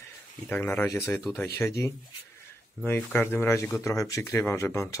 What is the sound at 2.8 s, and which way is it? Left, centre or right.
Speech, left.